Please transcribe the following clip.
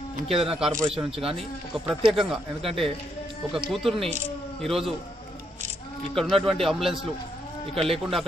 ఇంకేదైనా కార్పొరేషన్ నుంచి కానీ ఒక ప్రత్యేకంగా, ఎందుకంటే ఒక కూతుర్ని ఈరోజు ఇక్కడ ఉన్నటువంటి అంబులెన్స్లు ఇక్కడ లేకుండా.